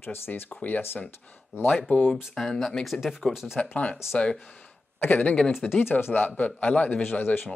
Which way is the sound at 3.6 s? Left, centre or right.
Left.